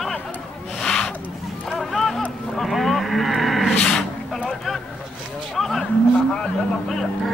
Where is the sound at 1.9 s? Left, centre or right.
Centre.